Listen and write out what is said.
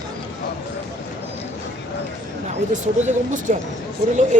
না, ওই যে ছোটো যে গম্বুজটা ওটা হলো।